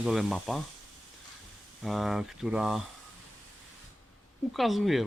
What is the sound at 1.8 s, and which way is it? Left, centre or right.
Speech, centre.